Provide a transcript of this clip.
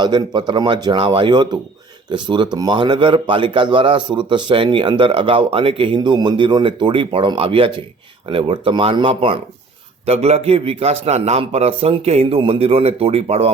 આવેદનપત્રમાં જણાવાયું હતું કે સુરત મહાનગરપાલિકા દ્વારા સુરત શહેરની અંદર અગાઉ અનેક હિન્દુ મંદિરોને તોડી પાડવામાં આવ્યા છે અને વર્તમાનમાં પણ તગલખી વિકાસના નામ પર અસંખ્ય હિન્દુ મંદિરોને તોડી પાડવામાં.